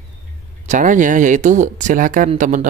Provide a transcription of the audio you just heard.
Caranya yaitu silakan teman-teman.